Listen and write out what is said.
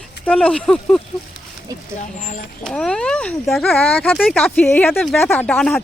তোলো। দেখো এক হাতেই কাফি, এই হাতে ব্যথা, ডান হাতে।